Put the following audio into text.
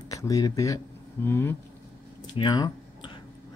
A little bit. Yeah.